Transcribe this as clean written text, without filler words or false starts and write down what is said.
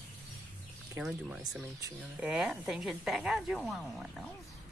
Pequena demais sementinha, né? É, não tem jeito de pegar de uma a uma, não.